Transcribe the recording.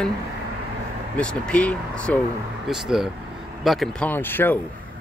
Miss Napee. So this is the Buck and Pond Show.